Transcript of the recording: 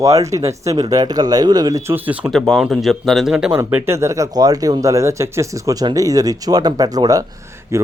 Quality నచ్చితే మీరు డైరెక్ట్గా లైవ్లో వెళ్ళి చూసి తీసుకుంటే బాగుంటుంది చెప్తున్నారు. ఎందుకంటే మనం పెట్టే ధరకు క్వాలిటీ ఉందా లేదా చెక్ చేసి తీసుకోవచ్చండి. ఇది రిచ్ వాటం పెట్టలు కూడా. ఈ.